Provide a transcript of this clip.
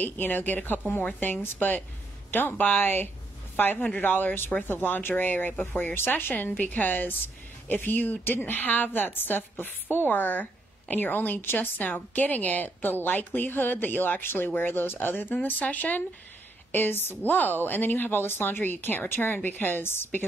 You know, get a couple more things, but don't buy $500 worth of lingerie right before your session, because if you didn't have that stuff before and you're only just now getting it, the likelihood that you'll actually wear those other than the session is low. And then you have all this lingerie you can't return because